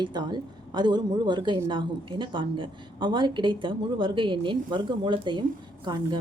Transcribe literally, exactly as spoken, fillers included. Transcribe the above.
கிடைத்தால் அது ஒரு முழு வர்க்க எண்ணாகும் என காண்க. அவ்வாறு கிடைத்த முழு வர்க்க எண்ணின் வர்க்க மூலத்தையும் காண்க.